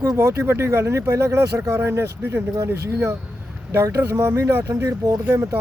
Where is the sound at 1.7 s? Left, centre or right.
Right.